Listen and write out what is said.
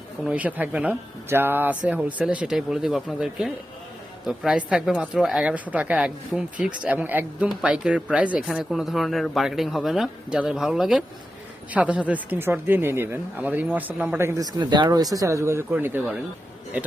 কোনো ইসে থাকবে না, যা আছে হোলসেলে সেটাই বলে দেবো আপনাদেরকে। তো প্রাইস থাকবে মাত্র 1100 টাকা, একদম ফিক্সড এবং একদম পাইকারির প্রাইস। এখানে কোনো ধরনের মার্কেটিং হবে না। যাদের ভালো লাগে সাথে সাথে স্ক্রিনশট দিয়ে নিয়ে নেবেন। আমাদের ইমো হোয়াটসঅ্যাপ নাম্বারটা কিন্তু স্ক্রিনে দেওয়া রয়েছে, চাইলে যোগাযোগ করে নিতে পারেন। এটা।